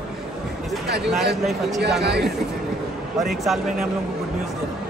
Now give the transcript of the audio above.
Marriage life अच्छी जाना और एक साल में हम लोगों को गुड न्यूज़ देना।